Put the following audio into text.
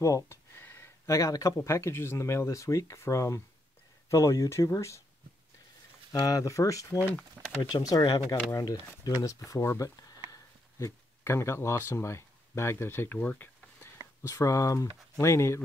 Wohlt. I got a couple packages in the mail this week from fellow YouTubers. The first one, which I'm sorry I haven't gotten around to doing this before, but it kind of got lost in my bag that I take to work, was from Laney.